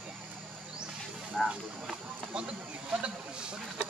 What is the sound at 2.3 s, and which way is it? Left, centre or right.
Speech, right.